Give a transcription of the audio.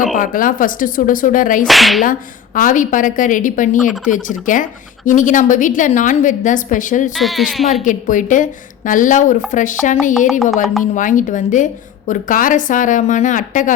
பார்க்கலாம். ஃபஸ்ட்டு சுட சுட ரைஸ் நல்லா ஆவி பறக்க ரெடி பண்ணி எடுத்து வச்சுருக்கேன். இன்றைக்கி நம்ம வீட்டில் நான்வெஜ் தான் special. So fish market போயிட்டு நல்லா ஒரு ஃப்ரெஷ்ஷான ஏரி வவால் மீன் வாங்கிட்டு வந்து ஒரு காரசாரமான.